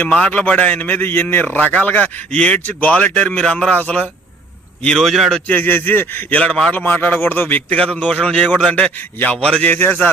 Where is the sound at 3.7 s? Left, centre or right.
Left.